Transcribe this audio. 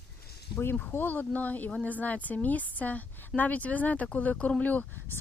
Бо їм холодно і вони знають це місце. Навіть, ви знаєте, коли кормлю.